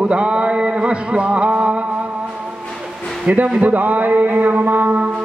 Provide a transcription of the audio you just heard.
बुधाय नमः स्वाहा। इदं बुधाय नमः।